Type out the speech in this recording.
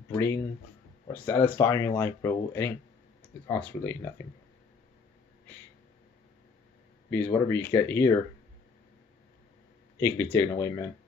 bring or satisfy in your life, bro, it's honestly really nothing, bro. Because whatever you get here, it can be taken away, man.